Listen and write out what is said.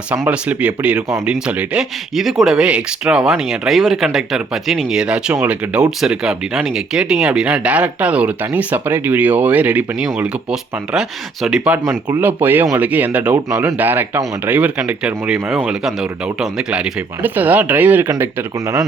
சம்பள ஸ்லிப் எப்படி இருக்கும் அப்படின்னு சொல்லிட்டு. இது கூடவே எக்ஸ்ட்ராவாக நீங்கள் டிரைவர் கண்டக்டர் பற்றி நீங்கள் ஏதாச்சும் உங்களுக்கு டவுட்ஸ் இருக்குது அப்படின்னா நீங்கள் கேட்டிங்க அப்படின்னா டேரெக்டாக அதை ஒரு தனி செப்பரேட் வீடியோவே ரெடி பண்ணி உங்களுக்கு போஸ்ட் பண்ணுறேன். ஸோ டிபார்ட்மெண்ட்குள்ளே போய் உங்களுக்கு எந்த டவுட்னாலும் டேரெக்டாக உங்கள் டிரைவர் கண்டக்டர் மூலியமாகவே உங்களுக்கு அந்த ஒரு டவுட்டை வந்து கிளாரிஃபை பண்ணுறேன். அடுத்ததாக டிரைவர் கண்டக்டருக்கு உண்டான